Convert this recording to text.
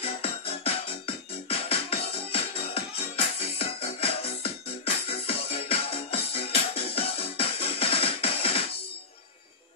(no speech)